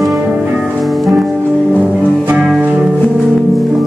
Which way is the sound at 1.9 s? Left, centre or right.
Centre.